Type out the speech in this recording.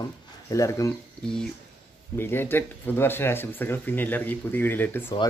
എല്ലാവർക്കും ഈ ബിലേറ്റഡ് പുതുവർഷ ആശംസകൾ. പിന്നെ എല്ലാവർക്കും ഈ പുതിയ വീഡിയോയിലേക്ക് സ്വാഗതം.